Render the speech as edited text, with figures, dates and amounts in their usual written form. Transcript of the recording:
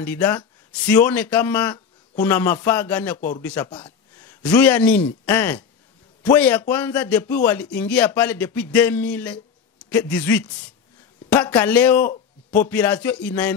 Candidat, sione kama kuna mafaa gani ya kuwarudisha pale. Juu ya nini? Point ya kwanza, depuis waliingia pale, depuis 2018 mpaka leo population ina.